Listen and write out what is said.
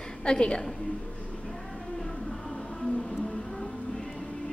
Okay, go.